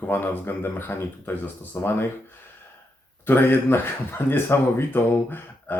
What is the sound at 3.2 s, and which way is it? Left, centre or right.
Speech, left.